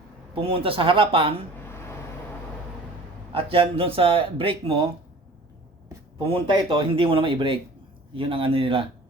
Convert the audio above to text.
Pumunta sa harapan at yan doon sa brake mo, pumunta ito, hindi mo naman i-brake. Yun ang ano nila.